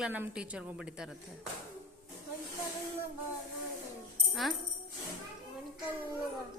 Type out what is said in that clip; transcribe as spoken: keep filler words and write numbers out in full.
ನಮ್ಮ ಟೀಚರ್ಗಳು ಬಡಿತಾರತ್ತ. ಹಾಂ.